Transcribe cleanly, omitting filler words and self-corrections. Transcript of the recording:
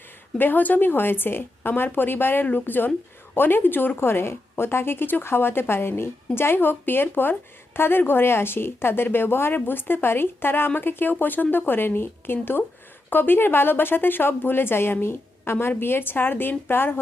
বেহজমি হয়েছে। আমার পরিবারের লোকজন অনেক জোর করে ও তাকে কিছু খাওয়াতে পারেনি। যাই হোক, বিয়ের পর তাদের ঘরে আসি। তাদের ব্যবহারে বুঝতে পারি তারা আমাকে কেউ পছন্দ করেনি, কিন্তু কবিরের ভালোবাসাতে সব ভুলে যাই আমি। আমার বিয়ের 4 দিন পার।